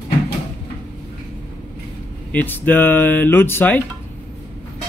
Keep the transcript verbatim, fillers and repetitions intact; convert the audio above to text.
It's the load side.